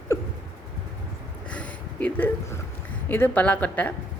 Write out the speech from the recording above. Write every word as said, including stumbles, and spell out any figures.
இது இது பலாக்கொட்டை.